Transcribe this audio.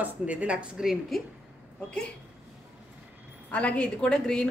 వస్తుంది ఇది లక్స్ గ్రీన్కి. ఓకే, అలాగే ఇది కూడా గ్రీన్.